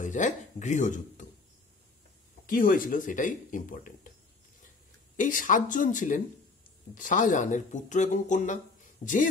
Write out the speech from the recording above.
হয়ে যায় গৃহযুদ্ধ। কি হয়েছিল সেটাই ইম্পর্টেন্ট। এই সাতজন ছিলেন শাহজাহানের পুত্র এবং কন্যা। যে